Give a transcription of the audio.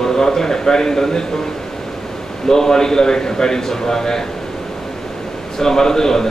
ஒரு காலத்தில் ஹெப்பாரின் இருந்து இப்போ low molecular wait heparin சொல்கிறாங்க. சில மருந்துகள் வந்து.